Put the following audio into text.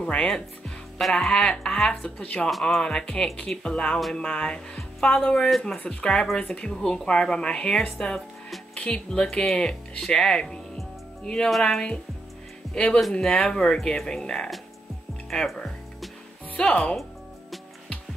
Rants, but I have to put y'all on. I can't keep allowing my followers, my subscribers, and people who inquire about my hair stuff keep looking shabby. You know what I mean? It was never giving that, ever. So